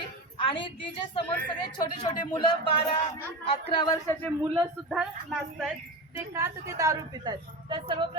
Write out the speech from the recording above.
आणि डीजे समोर सगळे छोटे छोटे मुलं, 12-11 वर्षाचे मुलं सुद्धा नाचतायत. ते का? तर ते दारू पितात. तर सर्व.